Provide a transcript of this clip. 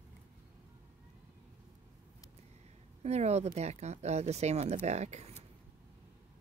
And they're all the same on the back.